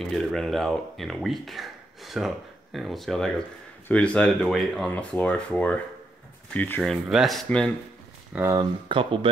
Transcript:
Can get it rented out in a week. So yeah, we'll see how that goes. So we decided to wait on the floor for future investment. Couple